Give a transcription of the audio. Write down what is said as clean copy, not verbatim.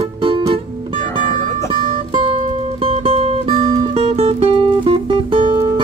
이야, 잘한다.